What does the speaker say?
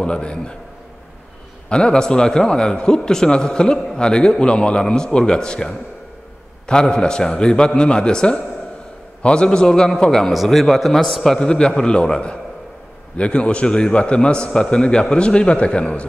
Bo'ladi endi. Ana Rasuli Akram ana xuddi shunaqa qilib haligi ulamolarimiz o'rgatishgan, ta'riflashgan. G'iybat nima desa, hozir biz o'rganib qolganmiz, g'iybat emas sifati deb gapirilaveradi. Lekin o'sha g'iybat emas sifatini gapirish g'iybat ekan o'zi.